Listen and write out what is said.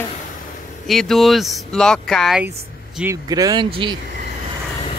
E dos locais de grande.